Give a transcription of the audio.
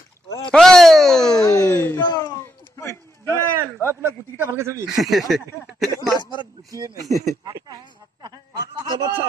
Hey! আপোনাৰ গুটিকেইটা ভালকে চাবি। মাছ মৰাত গুটিয়ে নাই। তলত চা।